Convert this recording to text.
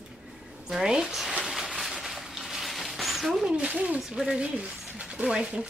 Right? So many things. What are these? Oh, I think